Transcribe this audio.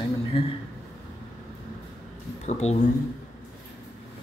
In here. Purple room.